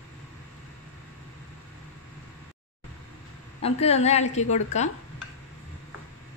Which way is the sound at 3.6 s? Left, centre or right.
Centre.